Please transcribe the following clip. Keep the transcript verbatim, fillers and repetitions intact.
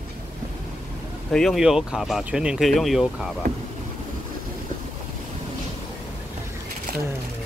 可以用悠游卡吧？全年可以用悠游卡吧？哎。